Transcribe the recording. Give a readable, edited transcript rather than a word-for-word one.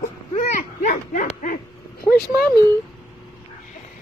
Where's mommy?